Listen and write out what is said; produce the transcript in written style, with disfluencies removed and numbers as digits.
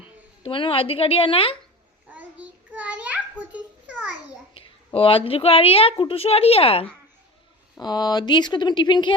তোমার নাম আদ্রিকা আরিয়া না? ও আদ্রিকা আরিয়া, কুটুসু আরিয়া। ও দিয়ে স্কুলে তুমি টিফিন খেয়ে।